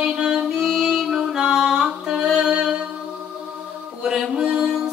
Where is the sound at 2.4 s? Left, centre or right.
Right.